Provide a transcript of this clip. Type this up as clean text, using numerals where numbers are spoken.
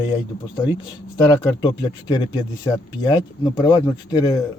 Я йду по старій. Стара картопля 4,55, ну переважно 4.